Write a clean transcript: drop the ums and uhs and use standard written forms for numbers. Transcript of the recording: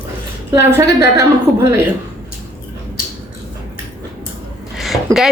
লাউ শাকের ডাঁটা আমার খুব ভালো লাগে।